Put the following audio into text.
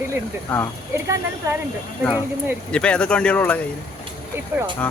കയ്യിലുണ്ട്. എടുക്കാൻ എന്തായാലും പ്ലാൻ ഉണ്ട്, പരിഗണിക്കുന്നതായിരിക്കും. ഇപ്പൊ ഏതൊക്കെ വണ്ടികളുള്ള കയ്യിൽ? ഇപ്പോഴോ?